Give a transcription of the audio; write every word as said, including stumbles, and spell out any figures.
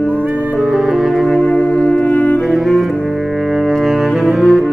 (no speech)